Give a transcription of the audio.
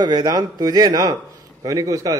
वेदांत तुझे ना, तो यानी कि उसका।